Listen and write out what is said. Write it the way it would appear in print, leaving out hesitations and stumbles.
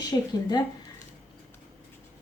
Şekilde.